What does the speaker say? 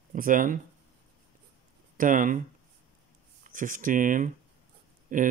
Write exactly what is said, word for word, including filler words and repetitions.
Then tan fifteen.